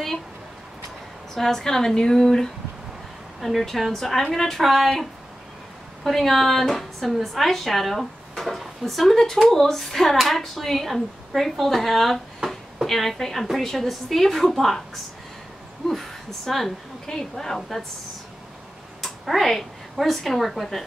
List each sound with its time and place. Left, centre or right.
1.3 s speech: centre
6.0 s speech: centre
15.9 s speech: centre
19.0 s a woman's voice: centre